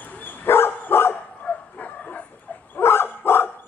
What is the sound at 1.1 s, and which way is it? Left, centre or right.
Dog, left.